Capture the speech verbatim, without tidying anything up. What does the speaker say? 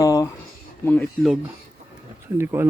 Mga itlog. So, hindi ko alam.